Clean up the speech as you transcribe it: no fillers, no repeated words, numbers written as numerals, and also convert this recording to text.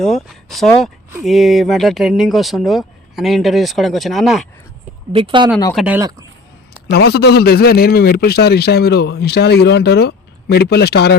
So ఈ matter ట్రెండింగ్కి వస్తుండు అని ఇంటర్వ్యూ తీసుకోవడానికి వచ్చిన. అన్న, బిగ్ ఫ్యాన్ అన్న, ఒక డైలాగ్. నమస్తే దోస్తులు, తెలుసుగా నేను మీ మేడిపల్లి star. Insta hero, ఇన్స్టాలో హీరో అంటారు, మేడిపల్లి స్టార్.